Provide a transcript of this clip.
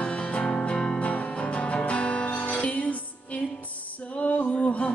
Is it so hard?